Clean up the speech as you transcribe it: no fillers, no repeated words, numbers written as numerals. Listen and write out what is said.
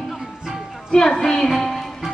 Tia ziri.